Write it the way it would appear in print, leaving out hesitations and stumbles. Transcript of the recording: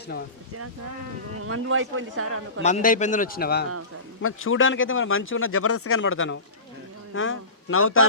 మందు అయిపోయింది సార్, అందుకు. మంది అయిపోయిందని వచ్చినావా? మరి చూడడానికైతే మరి మంచిగా ఉన్న జబర్దస్త్ కనబడతాను. నవ్వుతా.